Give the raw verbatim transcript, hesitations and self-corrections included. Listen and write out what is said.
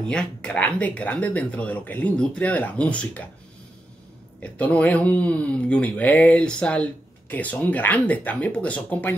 Grandes, grandes dentro de lo que es la industria de la música. Esto no es un Universal, que son grandes también porque son compañías.